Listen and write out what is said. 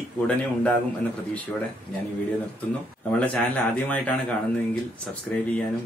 ഉടനെ ഉണ്ടാകും എന്ന പ്രതീക്ഷയോടെ ഞാൻ ഈ വീഡിയോ നിർത്തുന്നു. നമ്മളുടെ ചാനൽ ആദ്യമായിട്ടാണ് കാണുന്നതെങ്കിൽ സബ്സ്ക്രൈബ് ചെയ്യാനും.